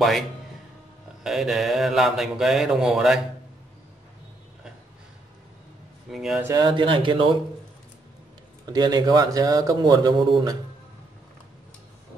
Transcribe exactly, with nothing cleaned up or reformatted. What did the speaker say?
Bảy. Đấy, để làm thành một cái đồng hồ ở đây. Mình sẽ tiến hành kết nối. Đầu tiên thì các bạn sẽ cấp nguồn cho module này.